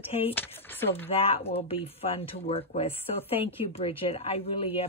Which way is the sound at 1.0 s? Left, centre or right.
Centre.